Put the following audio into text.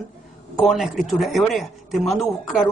con la escritura hebrea. Te mando a buscar.